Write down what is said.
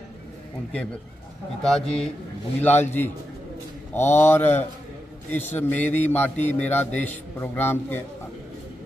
उनके पिताजी भुईलाल जी और इस मेरी माटी मेरा देश प्रोग्राम के।